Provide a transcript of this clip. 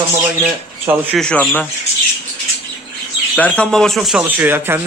Baba yine çalışıyor şu anda. Bertan Baba çok çalışıyor ya. Kendine.